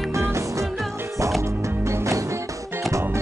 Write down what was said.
Monster Notes.